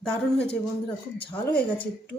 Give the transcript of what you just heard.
দারুণ হয়েছে বন্ধুরা, খুব ঝাল হয়ে গেছে একটু।